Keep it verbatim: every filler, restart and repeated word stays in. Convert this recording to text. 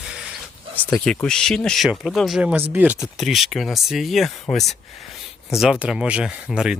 Ось такі кущі. Ну що, продовжуємо збір. Тут трішки у нас є. Ось завтра, може, на ринок.